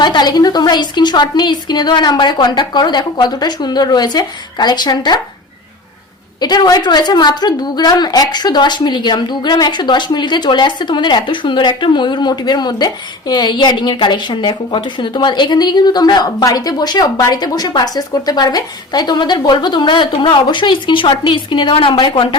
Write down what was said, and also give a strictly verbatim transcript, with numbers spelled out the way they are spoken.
হয়, তাহলে কিন্তু তোমরা স্ক্রিনশট নিয়ে স্ক্রিনে দেওয়া নাম্বারে কন্ট্যাক্ট করো। দেখো কতটা সুন্দর রয়েছে কালেকশনটা। এটার ওয়েট রয়েছে মাত্র দু গ্রাম একশো দশ মিলিগ্রাম। দু গ্রাম একশো দশ মিলিতে চলে আসছে তোমাদের এত সুন্দর একটা ময়ূর মোটিভের মধ্যে ইয়ারিং এর কালেকশন। দেখো কত সুন্দর। তোমার এখান থেকে কিন্তু তোমরা বাড়িতে বসে বাড়িতে বসে পারচেস করতে পারবে। তাই তোমাদের বলবো, তোমরা তোমরা অবশ্যই স্ক্রিনশট নিয়ে স্ক্রিনে দেওয়া নাম্বারে কন্ট্যাক্ট।